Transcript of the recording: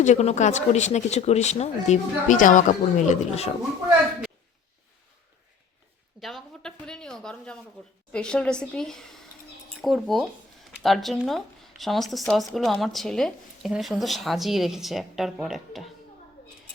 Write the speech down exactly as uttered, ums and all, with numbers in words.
যে কোনো কাজ করিস না, কিছু করিস না, দিব্যি জামা কাপড় মেলে দিল সব। জামা কাপড়টা খুলে নিও, গরম জামা কাপড়। স্পেশাল রেসিপি করব, তার জন্য সমস্ত সসগুলো আমার ছেলে এখানে সুন্দর সাজিয়ে রেখেছে একটার পর একটা।